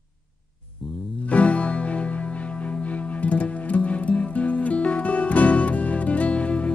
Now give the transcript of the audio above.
(no speech)